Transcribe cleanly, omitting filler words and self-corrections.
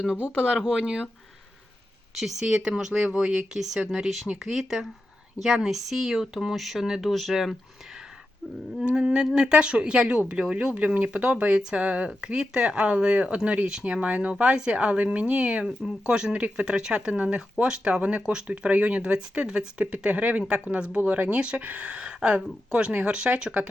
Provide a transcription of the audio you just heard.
Нову пеларгонію, чи сіяти, можливо, якісь однорічні квіти. Я не сію, тому що не дуже. Не те, що я люблю, мені подобаються квіти, але однорічні я маю на увазі, але мені кожен рік витрачати на них кошти, а вони коштують в районі 20-25 гривень, так у нас було раніше. Кожний горшечок, а